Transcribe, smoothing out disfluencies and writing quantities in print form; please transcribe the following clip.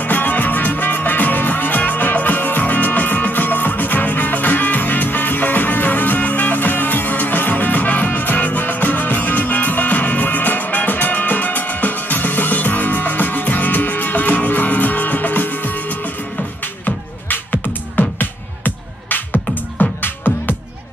(no speech)